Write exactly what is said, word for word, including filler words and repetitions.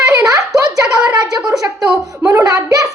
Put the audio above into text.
आहे ना, तोच जगावर राज्य करू शकतो. म्हणून अभ्यास.